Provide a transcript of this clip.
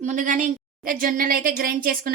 ముందుగానే ఇంకా జొన్నలు అయితే గ్రైండ్ చేసుకున్న.